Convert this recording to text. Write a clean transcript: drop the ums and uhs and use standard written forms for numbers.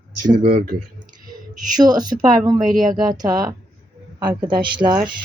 Çini Burger. Şu Superbum Variegata arkadaşlar.